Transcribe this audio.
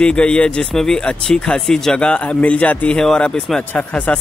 दी गई है, जिसमें भी अच्छी खासी जगह मिल जाती है और आप इसमें अच्छा खासा।